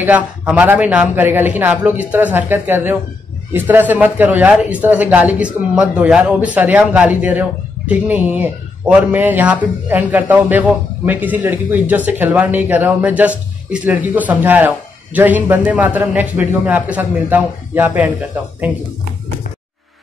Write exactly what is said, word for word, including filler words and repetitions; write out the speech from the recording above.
हमारा भी नाम करेगा। लेकिन आप लोग इस तरह से हरकत कर रहे हो, इस तरह से मत करो यार, इस तरह से गाली किसको मत दो यार, वो भी सरेआम गाली दे रहे हो, ठीक नहीं है। और मैं यहाँ पे एंड करता हूँ। देखो मैं किसी लड़की को इज्जत से खिलवाड़ नहीं कर रहा हूँ, मैं जस्ट इस लड़की को समझा रहा हूँ। जय हिंद, वंदे मातरम। नेक्स्ट वीडियो में आपके साथ मिलता हूँ, यहाँ पे एंड करता हूँ। Thank you.